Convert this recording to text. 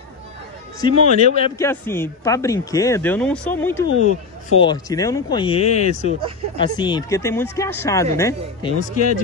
Simone, é porque assim, pra brinquedo eu não sou muito forte, né? Eu não conheço, assim, porque tem muitos que é achado, né? Tem uns que é de